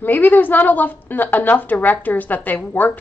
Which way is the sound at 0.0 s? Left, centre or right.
Left.